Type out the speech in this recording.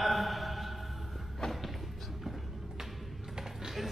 In